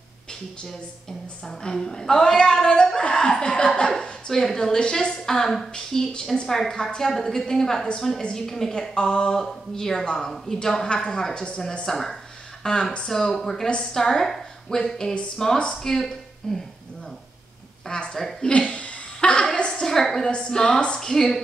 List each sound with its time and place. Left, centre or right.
1.4 s a woman's voice: centre
3.9 s a woman's voice: centre
6.4 s a woman's voice: centre
11.8 s a woman's voice: centre
12.6 s speech: left
13.1 s a woman's voice: centre
17.8 s speech: left
18.1 s a woman's voice: centre
18.5 s chuckle: left
19.5 s a sound: left
19.8 s a woman's voice: centre
20.2 s speech: left
20.5 s a woman's voice: centre